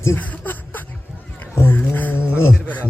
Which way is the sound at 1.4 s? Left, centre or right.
Left.